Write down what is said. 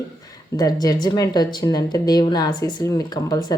The judgement వచ్చిందంటే దేవుని ఆశీస్సులు మీకు కంపల్సరీ.